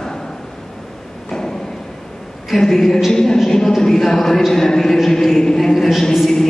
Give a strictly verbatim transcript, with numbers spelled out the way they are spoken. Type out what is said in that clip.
Kad bih čitav život bila određena bilježiti nekadašnji sitni.